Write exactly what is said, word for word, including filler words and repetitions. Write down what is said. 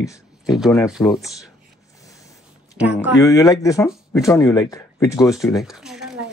They don't have floats. Mm. You you like this one? Which one you like? Which ghost you like? I don't like.